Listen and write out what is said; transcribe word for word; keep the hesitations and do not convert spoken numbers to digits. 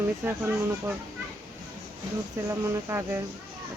আমি তো এখন মনে কর ঢুকছিলাম অনেক আগে।